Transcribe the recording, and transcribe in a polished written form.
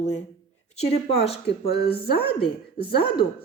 В черепашки ззаду.